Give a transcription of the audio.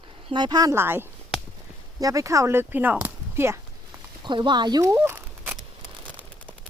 นายพรานหลาย อย่าไปเข้าลึกพี่น้อง เพีย ข่อยว่าอยู่